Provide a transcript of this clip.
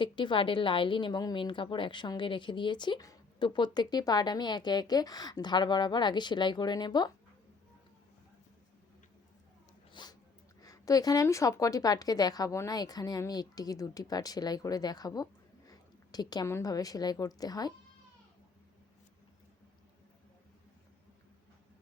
প্রত্যেকটি পার্টের লাইলিন এবং মেন কাপড় একসঙ্গে রেখে দিয়েছি। তো প্রত্যেকটি পার্ট আমি একে একে ধার বরাবর আগে সেলাই করে নেব। তো এখানে আমি সবকটি পার্টকে দেখাবো না, এখানে আমি একটি কি দুটি পার্ট সেলাই করে দেখাবো ঠিক কেমনভাবে সেলাই করতে হয়।